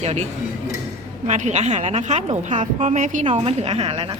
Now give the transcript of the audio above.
เดี๋ยวดิ มาถึงอาหารแล้วนะคะ หนูพาพ่อแม่พี่น้องมาถึงอาหารแล้วนะคะ